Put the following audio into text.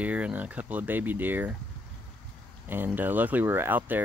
Deer and a couple of baby deer. And luckily we were out there.